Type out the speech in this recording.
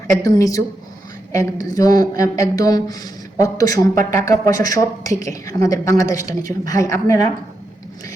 একদম নিচু, একদম একদম অর্থ সম্পদ, টাকা পয়সা সব থেকে আমাদের বাংলাদেশটা নিচু। ভাই, আপনারা